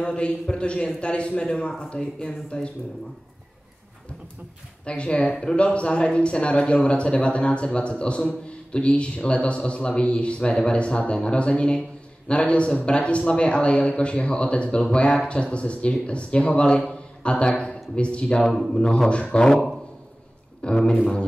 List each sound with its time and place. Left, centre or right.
0.0 s a man's voice: centre
4.8 s a man's voice: left
5.3 s a man's voice: centre
18.4 s speech: centre
18.8 s a man's voice: centre